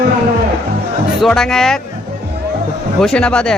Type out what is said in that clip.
Chuadanga 1, Hossainabad 1।